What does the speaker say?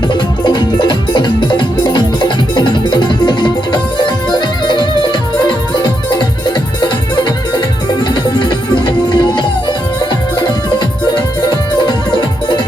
(no speech)